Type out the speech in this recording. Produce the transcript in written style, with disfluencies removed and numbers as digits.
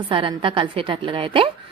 ఒకసారి అంతా కలిసేటట్లుగా అయితే.